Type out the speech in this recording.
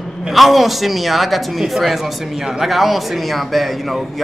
I want Simeon. I got too many friends on Simeon. I want Simeon bad, you know.